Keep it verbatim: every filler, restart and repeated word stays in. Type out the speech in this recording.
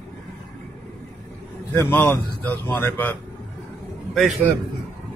Tim Mullins does want it, but basically.